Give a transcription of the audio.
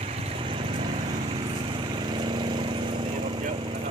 นี่รถเยอะนะครับ